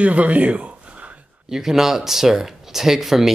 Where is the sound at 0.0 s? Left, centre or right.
Right.